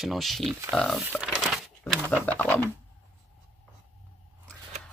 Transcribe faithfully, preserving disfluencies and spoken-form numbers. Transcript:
Sheet of the vellum.